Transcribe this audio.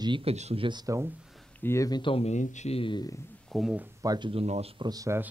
Dica, de sugestão e, eventualmente, como parte do nosso processo,